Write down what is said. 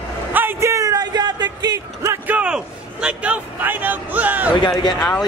I did it! I got the key! Let go! Let go, final blow! We got to get Allie.